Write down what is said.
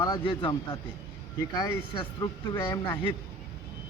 मला जे जमतात ते. हे काय शास्त्रोक्त व्यायाम नाहीत.